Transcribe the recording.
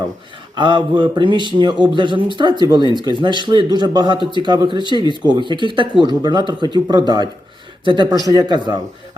А в приміщенні облдержадміністрації Волинської знайшли дуже багато цікавих речей військових, яких також губернатор хотів продати. Це те, про що я казав.